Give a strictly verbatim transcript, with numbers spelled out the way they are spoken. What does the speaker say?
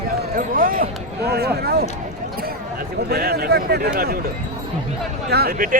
నరసింహుడు, నరసింహుడు. అది పెట్టే.